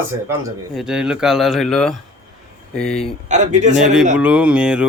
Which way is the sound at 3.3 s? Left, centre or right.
Right.